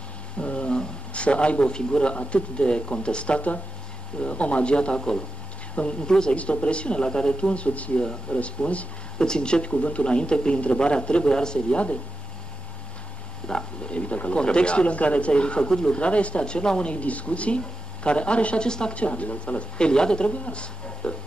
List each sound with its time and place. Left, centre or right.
0.4 s a sound: left
1.1 s speech: left
6.0 s a woman's voice: left
6.3 s speech: left
9.2 s speech: left
11.7 s speech: left
13.4 s speech: left
13.9 s speech: left
16.9 s speech: left
18.7 s a woman's voice: left
18.9 s speech: left
19.8 s speech: left